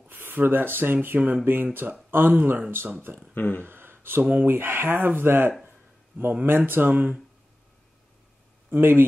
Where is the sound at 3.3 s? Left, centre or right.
Left.